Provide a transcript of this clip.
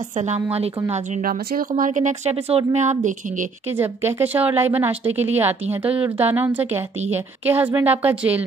अस्सलामुअलैकुम नाज़रीन, drama serial खुमार के नेक्स्ट एपिसोड में आप देखेंगे कि जब कहकशा और लाइबा नाश्ते के लिए आती हैं तो दुर्दाना उनसे कहती है कि हस्बैंड आपका जेल।